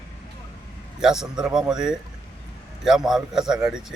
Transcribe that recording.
या संदर्भामध्ये या महाविकास आघाडीचे.